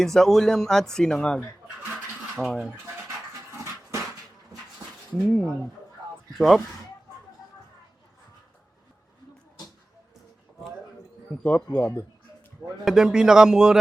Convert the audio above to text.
Sa ulam at sinangag. Okay. Sarap. Ang sarap, grabe. Ito yung pinakamura.